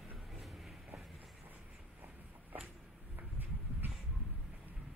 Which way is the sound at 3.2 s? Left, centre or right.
Right.